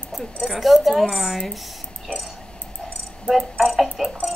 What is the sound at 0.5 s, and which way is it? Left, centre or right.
Speech, centre.